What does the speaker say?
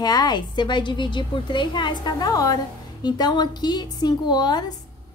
Reais, você vai dividir por R$ 3 cada hora. Então, aqui, 5 horas.